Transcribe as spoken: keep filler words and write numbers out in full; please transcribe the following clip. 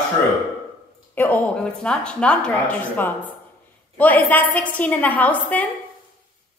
True. It- oh, it's not not direct Not true. Response. Well, is that sixteen in the house then?